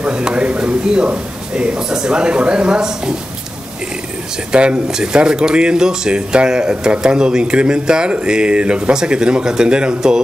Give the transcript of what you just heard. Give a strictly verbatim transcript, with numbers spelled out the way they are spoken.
Después del horario permitido, eh, o sea, ¿se va a recorrer más? Eh, se están, se está recorriendo, se está tratando de incrementar, eh, lo que pasa es que tenemos que atender a un todo.